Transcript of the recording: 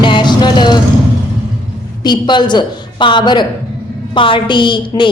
National people's power party نے۔